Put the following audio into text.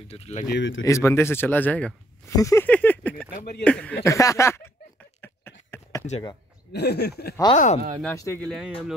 लगे हुए तो इस बंदे से चला जाएगा। जगह। हाँ, नाश्ते के लिए आए हम लोग।